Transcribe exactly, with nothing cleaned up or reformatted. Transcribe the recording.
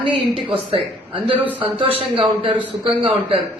అన్ని ఇంటికి వస్తాయి, అందరూ సంతోషంగా ఉంటారు, సుఖంగా ఉంటారు.